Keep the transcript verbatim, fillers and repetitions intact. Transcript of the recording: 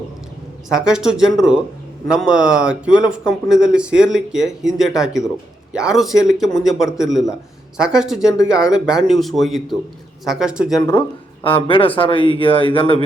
ಸಾಕಷ್ಟು ಜನರು ನಮ್ಮ Q L F ಕಂಪ್ನಿದಲ್ಲಿ ಸೇರಲಿಕ್ಕೆ ಹಿಂದೇಟು ಹಾಕಿದರು. ಯಾರೂ ಸೇರಲಿಕ್ಕೆ ಮುಂದೆ ಬರ್ತಿರಲಿಲ್ಲ. ಸಾಕಷ್ಟು ಜನರಿಗೆ ಆಗಲೇ ಬ್ಯಾಡ್ ನ್ಯೂಸ್ ಹೋಗಿತ್ತು. ಸಾಕಷ್ಟು ಜನರು ಬೇಡ ಸರ್, ಈಗ ಇದೆಲ್ಲ.